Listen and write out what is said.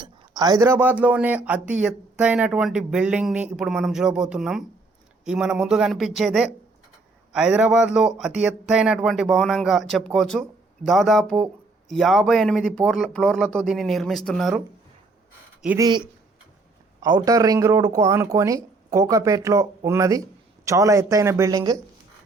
హైదరాబాద్లోనే అతి ఎత్తైనటువంటి బిల్డింగ్ని ఇప్పుడు మనం చూడబోతున్నాం. ఈ మన ముందు కనిపించేదే హైదరాబాద్లో అతి ఎత్తైనటువంటి భవనంగా చెప్పుకోవచ్చు. దాదాపు 58 ఫ్లోర్లతో దీన్ని నిర్మిస్తున్నారు. ఇది ఔటర్ రింగ్ రోడ్డుకు ఆనుకొని కోకాపేటలో ఉన్నది. చాలా ఎత్తైన బిల్డింగ్.